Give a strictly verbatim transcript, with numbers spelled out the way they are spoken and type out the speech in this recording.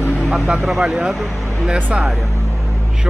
Para estar trabalhando nessa área. Show?